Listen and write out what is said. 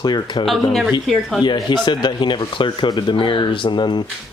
Clear coated them. Oh, he never clear coated it. Yeah, he said that he never clear coated the mirrors, and then.